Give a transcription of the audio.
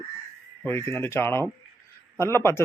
ഒഴിക്കുന്നുണ്ട് ചാണകം. നല്ല പച്ച.